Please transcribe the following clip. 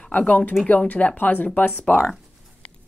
are going to be going to that positive bus bar.